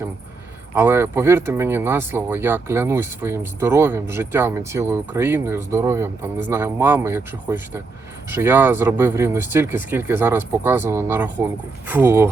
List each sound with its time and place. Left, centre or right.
0.8 s speech: centre